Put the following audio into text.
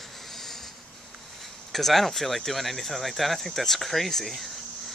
Because I don't feel like doing anything like that. I think that's crazy.